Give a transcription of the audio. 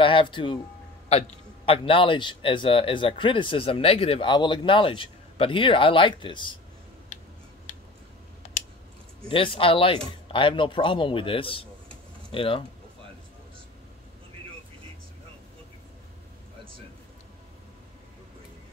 I have to acknowledge as a criticism, negative, I will acknowledge. But here, I like this. This I like. I have no problem with this, you know. We'll find his voice. Let me know if you need some help looking for him. I'd send. We're bringing